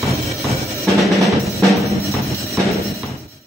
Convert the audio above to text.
(no speech)